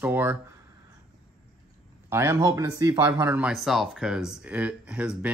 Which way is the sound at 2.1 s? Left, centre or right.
Centre.